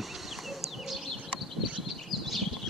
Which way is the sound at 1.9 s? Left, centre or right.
Centre.